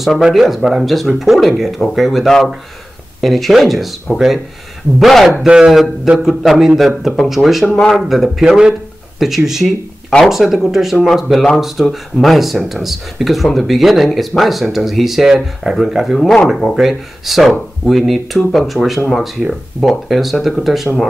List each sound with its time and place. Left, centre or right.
0.0 s speech: centre
5.0 s speech: centre